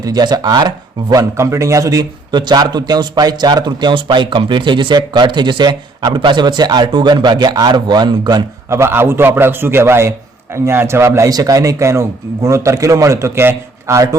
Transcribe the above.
ત્રિજ્યા છે R1. Complete અહીંયા સુધી. તો ચાર તૃતીયાંશ પાઈ, ચાર તૃતીયાંશ પાઈ કમ્પ્લીટ થઈ જશે, કટ થઈ જશે. આપણી પાસે વચ્ચે R2 ઘન ભાગ્યા R1 ઘન. હવે આવું તો આપણે શું કહેવાય, અહીંયા જવાબ લાવી શકાય નહીં કે એનો ગુણોત્તર કેટલો મળ્યો? તો કે R2.